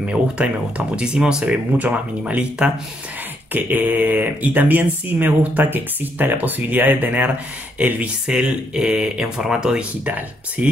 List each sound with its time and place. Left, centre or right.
0.0 s speech: centre
8.3 s speech: centre